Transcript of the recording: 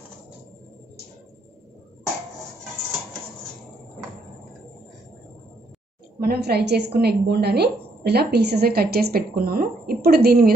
మనం ఫ్రై చేసుకున్న ఎగ్ బోండాని ఇలా పీసెస్ కట్ చేసి పెట్టుకున్నాను. ఇప్పుడు దీని మీద